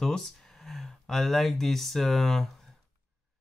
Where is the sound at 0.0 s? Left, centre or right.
Centre.